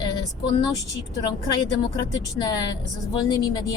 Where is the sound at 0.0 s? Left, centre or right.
Centre.